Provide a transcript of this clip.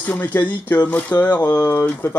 Mécanique, moteur, une préparation.